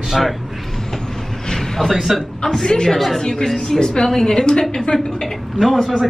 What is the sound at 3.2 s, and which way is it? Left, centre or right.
A woman's voice, centre.